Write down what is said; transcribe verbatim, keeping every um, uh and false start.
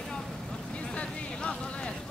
Kiszedni, laza lesz!